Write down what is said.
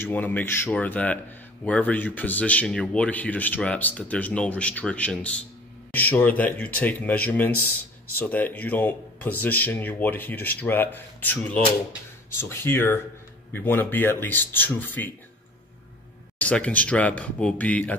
You want to make sure that wherever you position your water heater straps, that there's no restrictions. Make sure that you take measurements so that you don't position your water heater strap too low. So here, we want to be at least 2 feet. Second strap will be at